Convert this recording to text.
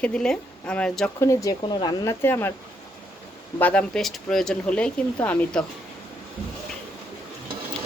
দিলে আমার যখনই যে কোনো রান্নাতে আমার বাদাম পেস্ট প্রয়োজন হলেই কিন্তু আমি তখন।